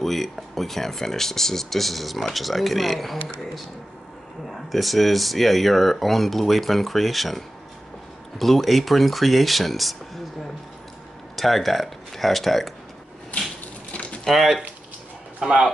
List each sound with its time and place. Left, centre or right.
0.0 s speech: centre
4.5 s speech: centre
11.3 s speech: centre
13.3 s crushing: left
14.2 s speech: centre
15.4 s speech: centre